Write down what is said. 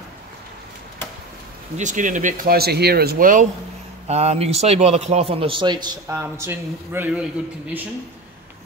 You can just get in a bit closer here as well. You can see by the cloth on the seats, it's in really, really good condition.